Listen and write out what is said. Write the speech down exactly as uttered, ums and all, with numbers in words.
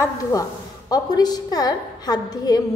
হাত ধোয়া। অপরিষ্কার হাত দিয়ে।